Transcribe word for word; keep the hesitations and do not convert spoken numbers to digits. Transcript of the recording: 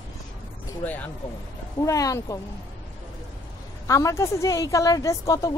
পুরাই আনকমন এটা। পুরাই আনকমন। আমার কাছে যে এই কালার ড্রেস কতগুলো।